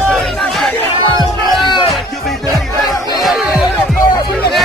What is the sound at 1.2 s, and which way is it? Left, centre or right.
Music, left.